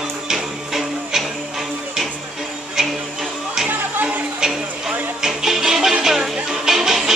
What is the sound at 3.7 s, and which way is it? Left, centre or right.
Music, right.